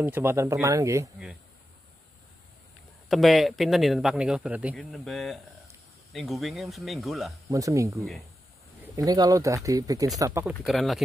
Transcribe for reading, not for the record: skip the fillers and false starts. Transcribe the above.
Jembatan permanen nggih. Nggih. Tembe pinten dinten, Pak, niku berarti? Ini nembe minggu wingi seminggu lah. Mun seminggu. Nggih. Ini kalau udah dibikin setapak lebih keren lagi.